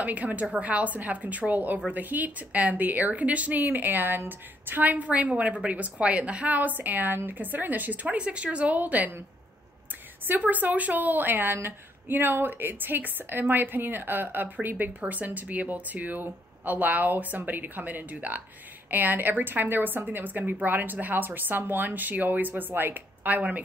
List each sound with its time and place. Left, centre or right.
0.0 s a woman's voice: right
10.2 s a woman's voice: right